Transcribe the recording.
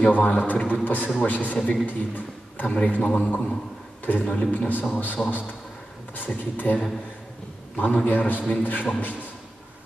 Jo valią, turi būt pasiruošęs ją vykdyti. Tam reik nuolankumo. Turi nulipt nuo savo sosto. Pasakyt: Tėve, mano geros mintys šlamštas.